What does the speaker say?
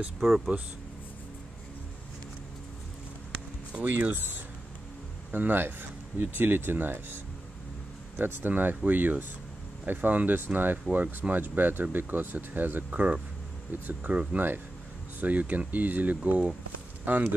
This purpose, we use a knife, utility knives. That's the knife we use. I found this knife works much better because it has a curve. It's a curved knife, so you can easily go under.